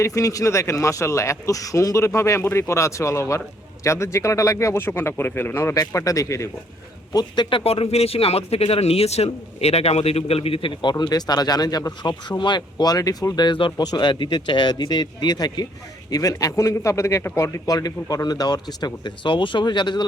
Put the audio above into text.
এর ফিনিশিংটা দেখেন, মাশাআল্লাহ, এত সুন্দরভাবে এমব্রয়ডারি করা আছে অল ওভার। যাদের যে কালারটা লাগবে অবশ্যই কন্ট্যাক্ট করে ফেলবেন। আমরা ব্যাকপার্টটা দেখিয়ে দেবো। প্রত্যেকটা কটন ফিনিশিং আমাদের থেকে যারা নিয়েছেন এর আগে আমাদের ইউটিউব গ্যালারি থেকে কটন ড্রেস, তারা জানেন যে আমরা সবসময় quality full dress দেওয়ার পছন্দ দিয়ে থাকি। ইভেন এখনও কিন্তু আপনাদেরকে একটা কোয়ালিটি ফুল কটনে দেওয়ার চেষ্টা করতেছি। সো অবশ্যই অবশ্যই যাদের যাদের।